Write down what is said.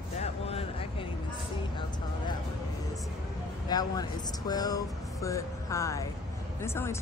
That one, I can't even see how tall that one is. That one is 12 foot high. And it's only